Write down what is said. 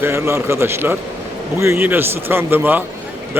Değerli arkadaşlar, bugün yine standıma.